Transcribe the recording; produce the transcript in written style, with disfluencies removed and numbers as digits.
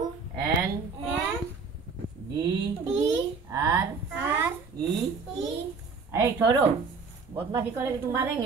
N D R E। अरे छोड़ो, बदमाशी करेंगे तो मारेंगे।